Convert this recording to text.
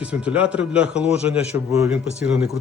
Вентиляторів для охолодження, щоб він постійно не крутився.